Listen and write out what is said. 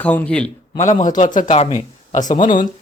खाऊन घेईल, मला महत्त्वाचं काम आहे, असं म्हणून.